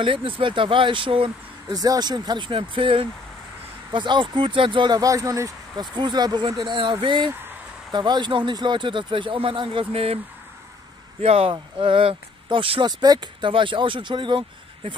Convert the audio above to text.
Erlebniswelt, da war ich schon. Ist sehr schön, kann ich mir empfehlen. Was auch gut sein soll, da war ich noch nicht. Das Grusellabyrinth in NRW, da war ich noch nicht, Leute. Das werde ich auch mal in Angriff nehmen. Ja, doch Schloss Beck, da war ich auch schon, Entschuldigung. Den